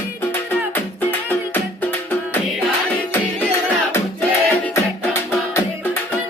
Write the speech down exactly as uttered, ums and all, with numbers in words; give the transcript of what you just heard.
నిదురపుచ్చేది చెట్టమ్మ. నీడానిచ్చి నిదురపుచ్చేది చెట్టమ్మ. ప్రేమను.